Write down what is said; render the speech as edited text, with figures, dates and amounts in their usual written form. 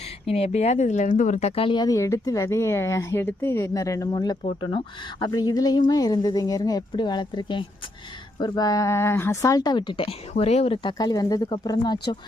இனி எப்படியாவது இதுலேருந்து ஒரு தக்காளியாவது எடுத்து விதைய எடுத்து இன்னும் 2-3 போட்டணும். அப்புறம் இதுலேயுமே இருந்தது. இங்கே இருங்க எப்படி வளர்த்துருக்கேன். ஒரு அசால்ட்டாக விட்டுட்டேன். ஒரே ஒரு தக்காளி வந்ததுக்கப்புறம் தான் ஆச்சோ.